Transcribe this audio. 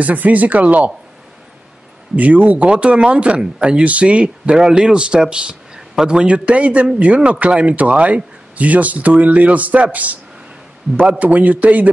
It's a physical law. You go to a mountain and you see there are little steps, but when you take them, you're not climbing too high, you're just doing little steps. But when you take the